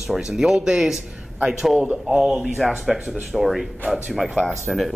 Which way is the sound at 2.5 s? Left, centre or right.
Centre.